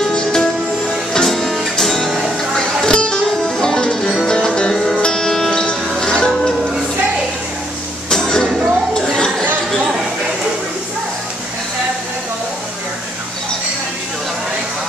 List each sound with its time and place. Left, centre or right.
0.0 s music: centre
2.5 s music: centre
8.1 s music: centre
9.0 s a sound: centre